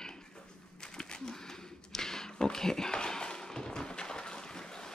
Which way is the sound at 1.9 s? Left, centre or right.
Centre.